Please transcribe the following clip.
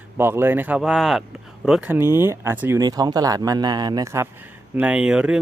บอกเลยนะครับว่ารถคันนี้อาจจะอยู่ในท้องตลาดมานานนะครับ ในเรื่อง